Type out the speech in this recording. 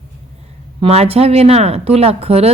माझ्याविना तुला खरंच.